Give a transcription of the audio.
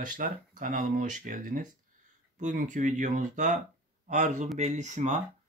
Arkadaşlar, kanalıma hoş geldiniz. Bugünkü videomuzda Arzum Bellissima.